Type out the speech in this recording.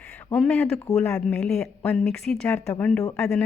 ಒಮ್ಮೆ ಅದು ಕೂಲ್ ಆದಮೇಲೆ ಒಂದು ಮಿಕ್ಸಿ ಜಾರ್ ತೊಗೊಂಡು ಅದನ್ನು.